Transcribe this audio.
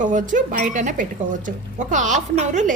బయటనే పెట్టుకోవచ్చు. ఒక half an hour.